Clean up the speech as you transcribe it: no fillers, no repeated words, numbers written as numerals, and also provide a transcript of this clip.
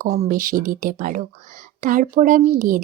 কম বেশি দিতে পারো। তারপর আমি দিয়ে